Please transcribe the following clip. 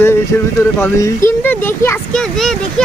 এসের ভিতরে পানি। কিন্তু দেখি আজকে যে দেখি।